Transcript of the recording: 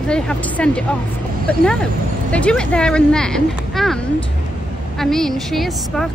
They have to send it off. But no, they do it there and then, and I mean, she is sparkling.